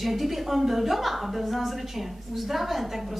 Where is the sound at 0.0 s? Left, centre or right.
Centre.